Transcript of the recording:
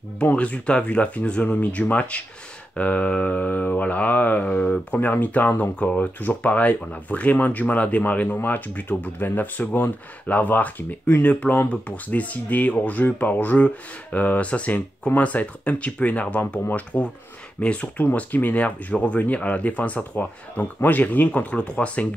Bon résultat vu la physionomie du match. Voilà, première mi-temps, donc toujours pareil, on a vraiment du mal à démarrer nos matchs, but au bout de 29 secondes, la VAR qui met une plombe pour se décider, hors-jeu, pas hors-jeu, ça commence à être un petit peu énervant pour moi, je trouve. Mais surtout, moi, ce qui m'énerve, je vais revenir à la défense à 3. Donc moi, j'ai rien contre le 3-5.